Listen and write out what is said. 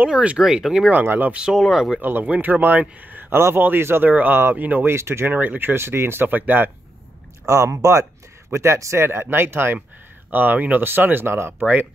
Solar is great. Don't get me wrong. I love solar. I love wind turbine. I love all these other, you know, ways to generate electricity and stuff like that. But with that said, at nighttime, you know, the sun is not up, right?